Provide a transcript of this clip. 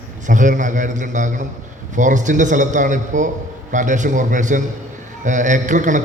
സഹകരണം ആ കാര്യത്തിലുണ്ടാകണം. ഫോറസ്റ്റിന്റെ സ്ഥലത്താണ് ഇപ്പോൾ plantation corporation acre കണക്കിന്.